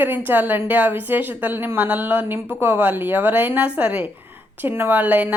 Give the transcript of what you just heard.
స్వీకరించాలండి. ఆ విశేషతల్ని మనల్లో నింపుకోవాలి. ఎవరైనా సరే, చిన్నవాళ్ళైనా.